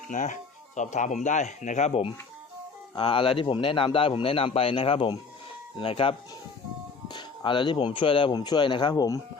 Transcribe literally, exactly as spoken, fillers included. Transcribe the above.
นะสอบถามผมได้นะครับผม อ่าอะไรที่ผมแนะนำได้ผมแนะนำไปนะครับผม นะครับ อะไรที่ผมช่วยได้ผมช่วยนะครับผม